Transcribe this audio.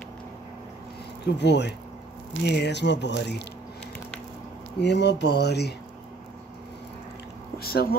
Good boy. Yeah, that's my buddy. Yeah, my buddy. What's up, my